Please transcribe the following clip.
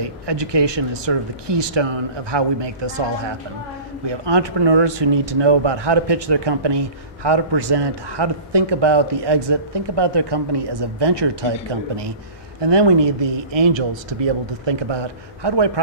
Education is sort of the keystone of how we make this all happen. We have entrepreneurs who need to know about how to pitch their company, how to present, how to think about the exit, think about their company as a venture type company. And then we need the angels to be able to think about how do I